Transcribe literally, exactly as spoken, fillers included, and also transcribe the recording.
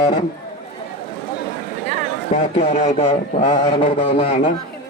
ബാക്കി ആളുകൾക്ക് ആഹാരം കൊടുക്കാവുന്നതാണ്.